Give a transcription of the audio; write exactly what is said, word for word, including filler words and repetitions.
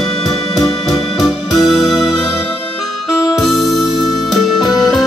(no speech)